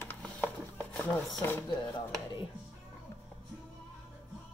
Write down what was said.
Smells so good already.